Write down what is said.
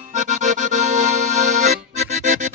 (no speech)